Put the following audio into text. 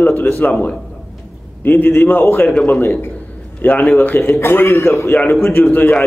Lislaam way diintii diimaha u khayrka badnayd, yani xikmooyinka yani ku jirto.